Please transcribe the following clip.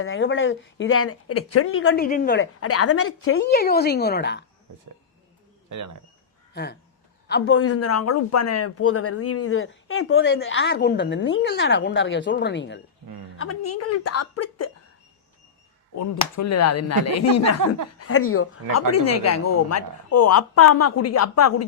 எவ்வளவு இதை சொல்லி கொண்டு இருங்களே, அடே அதை மாதிரி செய்ய யோசிங்கனோடா. சரி, சரியான. அப்போ இருந்தாங்க உப்பான போத வருது, இது ஏன் போத இது யார் கொண்டு வந்து? நீங்கள் தானா கொண்டாருங்க சொல்கிறோம் நீங்கள். அப்போ நீங்கள் அப்படி ஒன்று சொல்லுதா என்னால சரியோ அப்படி நினைக்காங்க. ஓ அப்பா அம்மா குடி, அப்பா குடி.